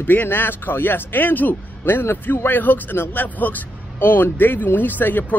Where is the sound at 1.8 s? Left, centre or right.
Left.